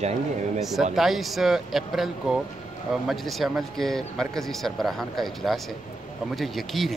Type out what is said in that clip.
जाएंगे? 27 अप्रैल को मजलिस अमल के मरकज़ी सरबराहान का इजलास है और मुझे यकीन है।